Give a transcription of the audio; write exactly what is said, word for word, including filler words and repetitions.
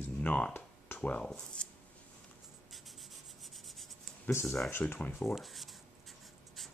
Not twelve. This is actually twenty-four.